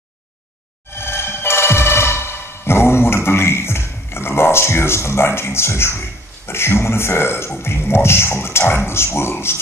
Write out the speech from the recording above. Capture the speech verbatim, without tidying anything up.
No one would have believed in the last years of the nineteenth century that human affairs were being watched from the timeless worlds of